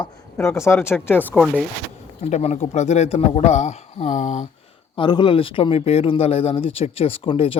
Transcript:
మీరు ఒకసారి చెక్ చేసుకోండి. అంటే మనకు ప్రతి రైతన్న కూడా అర్హుల లిస్టులో మీ పేరు ఉందా లేదా అనేది చెక్ చేసుకోండి.